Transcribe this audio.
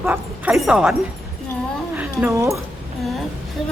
ครับใครสอน หนู หนู หนูคือ